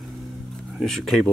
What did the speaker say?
Here's your cable.